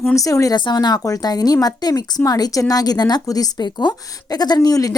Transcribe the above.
ಹುಣಸೆ ಹುಳಿ ರಸವನ್ನು ಹಾಕೊಳ್ತಾ ಇದ್ದೀನಿ. ಮತ್ತೆ ಮಿಕ್ಸ್ ಮಾಡಿ ಚೆನ್ನಾಗಿ ಇದನ್ನು ಕುದಿಸಬೇಕು. ಬೇಕಾದರೆ ನೀವು ಲಿಡ್.